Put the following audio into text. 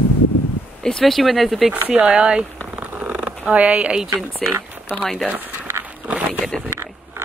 Especially when there's a big CIA agency behind us. I think it is anyway.